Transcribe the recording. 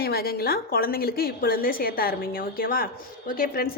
வகைங்களாம் குழந்தைங்களுக்கு இப்போலேருந்தே சேர்த்த ஆரம்பிங்க. ஓகேவா? Okay friends.